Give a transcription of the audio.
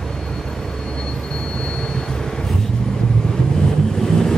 (no speech)